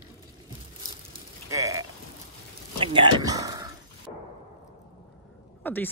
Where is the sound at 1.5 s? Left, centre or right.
Centre.